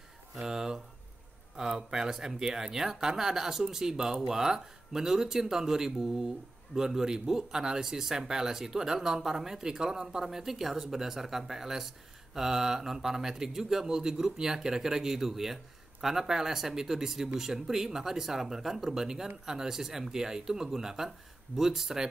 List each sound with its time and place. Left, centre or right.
0.4 s speech: centre